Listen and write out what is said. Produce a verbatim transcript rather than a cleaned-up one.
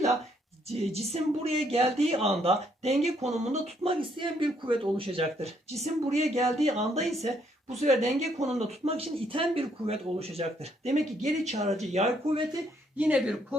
Cisim buraya geldiği anda denge konumunda tutmak isteyen bir kuvvet oluşacaktır. Cisim buraya geldiği anda ise bu sefer denge konumunda tutmak için iten bir kuvvet oluşacaktır. Demek ki geri çağırıcı yay kuvveti yine bir